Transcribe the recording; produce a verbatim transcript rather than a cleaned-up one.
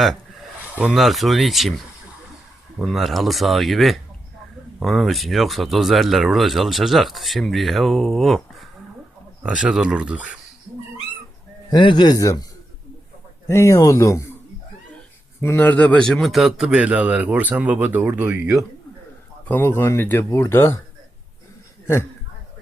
Bunlar suni çim. Bunlar halı saha gibi. Onun için yoksa dozerler burada çalışacaktı. Şimdi o aşağı olurduk. He kızım. He oğlum. Bunlar da başımın tatlı belaları. Korsan baba da orada uyuyor. Pamuk anne de burada. Heh.